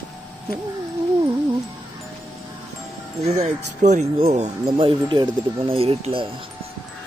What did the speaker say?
இதுதான் எக்ஸ்ப்ளோரிங்கோ. இந்த மாதிரி வீடியோ எடுத்துகிட்டு போனால் இருட்டில்.